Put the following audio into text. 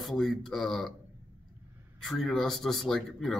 Definitely treated us just like, you know,